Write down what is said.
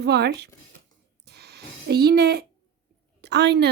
Var. Yine aynı.